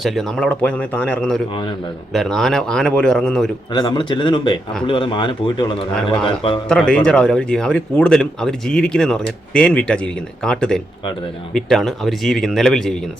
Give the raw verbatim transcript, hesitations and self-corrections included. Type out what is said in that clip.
ശല്യം. നമ്മളവിടെ പോയ സമയത്ത് ആന ഇറങ്ങുന്ന ഒരു ആന ഉണ്ടായിരുന്നു. ഇതായിരുന്നു. ആന ആന പോലും ഇറങ്ങുന്ന ഒരു അല്ല, നമ്മൾ ചെല്ലുന്നതിന് മുമ്പേ ആ പുള്ളി പറഞ്ഞ ആന പോയിട്ടേ ഉള്ളൂ. ആന അത്ര ഡേഞ്ചർ അവർ അവർ ജീവി അവർ കൂടുതലും അവർ ജീവിക്കുന്നതെന്ന് പറഞ്ഞാൽ തേൻ വിറ്റാ ജീവിക്കുന്നത്, കാട്ടുതേൻ കാട്ടുതേൻ, ആ. വിറ്റാണ് അവർ ജീവിക്കുന്നത്, നിലവിൽ ജീവിക്കുന്നത്.